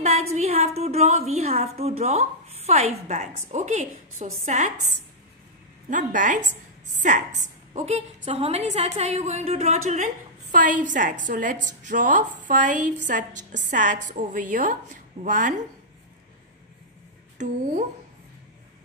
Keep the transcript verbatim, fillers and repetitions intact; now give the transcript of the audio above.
Bags we have to draw? We have to draw five bags. Okay, so sacks, not bags, sacks. Okay, so how many sacks are you going to draw, children? Five sacks. So let's draw five such sacks over here. One, two,